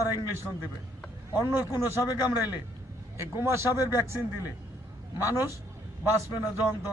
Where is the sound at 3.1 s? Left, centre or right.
Right.